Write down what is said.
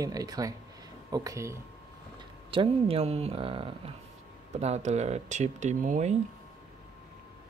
អីខ្លះ។ OK អញ្ចឹងខ្ញុំផ្ដោតទៅលើ tip ទី1។